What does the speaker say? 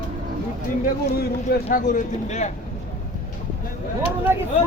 তিনটে গরু রূপের সাগরে তিনটে। গরু নাকি?